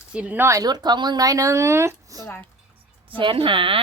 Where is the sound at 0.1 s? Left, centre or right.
Centre.